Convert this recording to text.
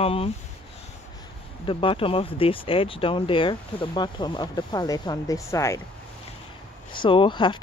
The bottom of this edge down there to the bottom of the pallet on this side. So